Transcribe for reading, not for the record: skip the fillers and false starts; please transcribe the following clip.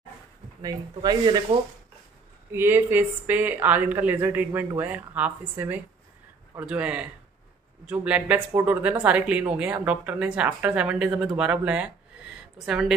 नहीं। तो गाइस ये देखो, ये फेस पे आज इनका लेज़र ट्रीटमेंट हुआ है हाफ हिस्से में, और जो है जो black black spot हो रहे थे ना सारे क्लीन हो गए हैं। अब डॉक्टर ने आफ्टर 7 डेज हमें दोबारा बुलाया है, तो 7 डेज।